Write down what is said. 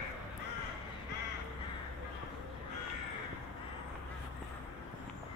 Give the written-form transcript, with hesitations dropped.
(no speech)